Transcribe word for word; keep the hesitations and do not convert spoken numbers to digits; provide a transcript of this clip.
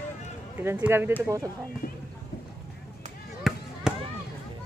Ilan si kami dito ko sa.